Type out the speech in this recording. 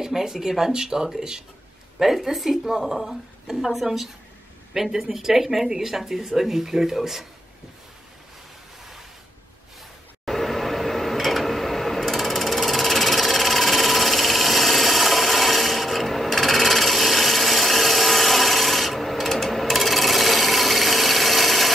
Gleichmäßige Wandstärke ist. Weil das sieht man sonst, wenn das nicht gleichmäßig ist, dann sieht es irgendwie blöd aus.